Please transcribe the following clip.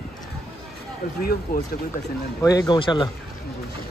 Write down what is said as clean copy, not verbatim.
और free of cost है, कोई पैसे नहीं। और ये गौशाला।